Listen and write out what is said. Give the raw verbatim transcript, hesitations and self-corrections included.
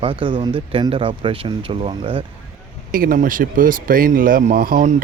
பார்க்குறது வந்து tender operation சொல்லுவாங்க. இன்றைக்கி நம்ம ஷிப்பு ஸ்பெயினில் மகான்.